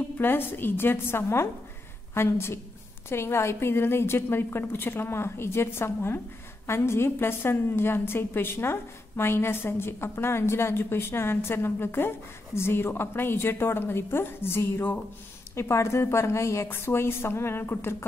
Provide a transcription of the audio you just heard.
Plus Z சமம் 5. சரிங்களா? இப்போ இதுலேருந்து இஜெட் மதிப்பு கண்டுபிடிச்சிடலாமா? இஜெட் சமம் 5 ப்ளஸ் 5 அந்த சைட் போயிடுச்சுன்னா மைனஸ் 5. அப்படின்னா 5ல் 5 போயிடுச்சுன்னா ஆன்சர் நம்மளுக்கு 0. அப்படின்னா இஜெட்டோட மதிப்பு 0. இப்போ அடுத்தது பாருங்கள், எக்ஸ் ஒய் சமம் என்னென்னு கொடுத்துருக்காங்க.